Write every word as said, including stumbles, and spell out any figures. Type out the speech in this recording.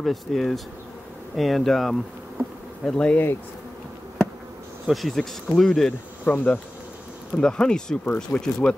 Is and um, and lay eggs. So she's excluded from the from the honey supers, which is what